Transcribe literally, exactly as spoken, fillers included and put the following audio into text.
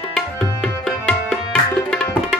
(no speech)